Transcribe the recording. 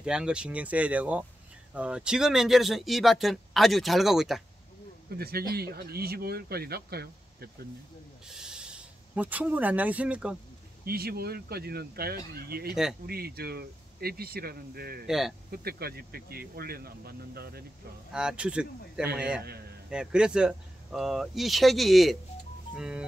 대한 걸 신경 써야 되고, 지금 현재로서는 이 밭은 아주 잘 가고 있다. 근데 색이 한 25일까지 날까요, 대표님? 뭐 충분히 안 나겠습니까? 25일까지는 따야지 이게 예. 우리 저 APC라는데 예. 그때까지 뺏기 원래는 안 받는다 그러니까. 아, 추석 때문에. 예. 예, 그래서 이 색이.